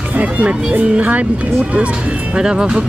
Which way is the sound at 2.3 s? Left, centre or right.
Right.